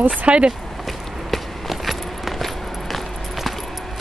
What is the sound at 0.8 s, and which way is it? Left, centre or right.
Walk, centre.